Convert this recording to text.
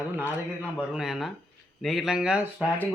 నా దగ్గర ఇట్లా బర్రెలు ఉన్నాయన్న. నేను ఇట్లా స్టార్టింగ్.